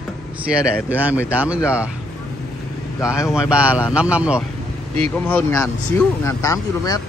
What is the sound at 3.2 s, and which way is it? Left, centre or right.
Speech, centre.